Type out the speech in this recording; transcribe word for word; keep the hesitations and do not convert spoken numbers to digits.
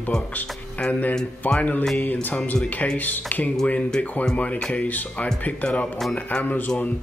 Bucks. And then finally, in terms of the case, Kinguin Bitcoin miner case, I picked that up on Amazon.